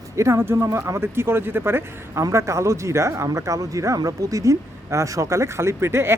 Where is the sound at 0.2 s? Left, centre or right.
Right.